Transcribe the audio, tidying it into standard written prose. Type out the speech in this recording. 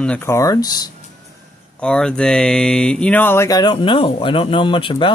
The cards? Are they, you know, like, I don't know. I don't know much about.